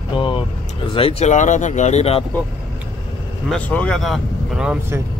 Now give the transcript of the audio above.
तो ज़हीद चला रहा था गाड़ी रात को, मैं सो गया था आराम से।